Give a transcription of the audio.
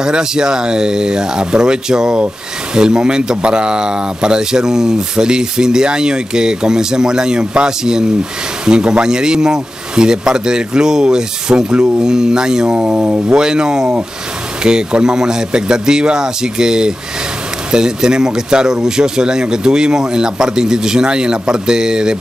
Gracias, aprovecho el momento para desear un feliz fin de año y que comencemos el año en paz y en compañerismo. Y de parte del club, fue un año bueno, que colmamos las expectativas, así que tenemos que estar orgullosos del año que tuvimos en la parte institucional y en la parte deportiva.